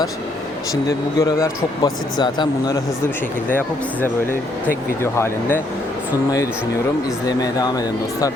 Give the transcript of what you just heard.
Şimdi bu görevler çok basit zaten. Bunları hızlı bir şekilde yapıp size böyle tek video halinde sunmayı düşünüyorum. İzlemeye devam edin dostlar.